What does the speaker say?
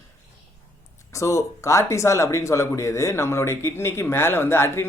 So cortisol அப்படின்னு சொல்லக்கூடியது நம்மளுடைய கிட்னிக்கு மேலே வந்து.